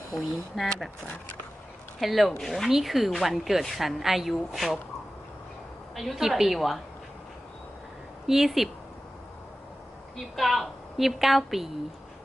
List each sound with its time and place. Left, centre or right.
0.1 s a woman's voice: centre
2.0 s a woman's voice: centre
6.0 s a woman's voice: centre
8.3 s a woman's voice: centre
10.2 s a woman's voice: centre